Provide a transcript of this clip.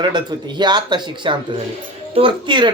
रडत होती, ही आता शिक शांत झाली तर ती रडत.